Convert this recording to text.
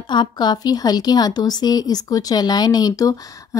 आप काफ़ी हल्के हाथों से इसको चलाएं, नहीं तो